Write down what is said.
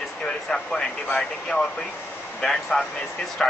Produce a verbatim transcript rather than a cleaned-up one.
जिसकी वजह से आपको एंटीबायोटिक या और कोई ब्रांड साथ में इसके स्टार्ट।